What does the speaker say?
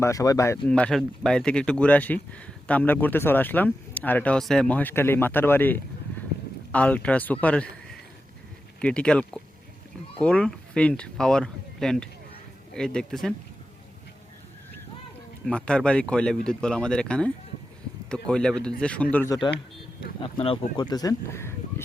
সবাই বাসার বাইরে থেকে একটু ঘুরে আসি। তা আমরা ঘুরতে চলে আসলাম। আর এটা হচ্ছে Maheshkhali Matarbari ultra super critical coal fired power plant. এই দেখতেছেন মাতারবাড়ি কয়লা বিদ্যুৎ বলে আমাদের এখানে। তো কয়লা বিদ্যুৎ যে সৌন্দর্যটা আপনারা উপভোগ করতেছেন।